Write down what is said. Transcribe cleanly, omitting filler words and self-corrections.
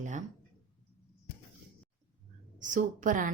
சூப்பரான.